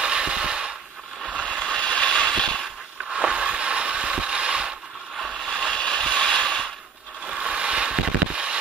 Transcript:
(no speech)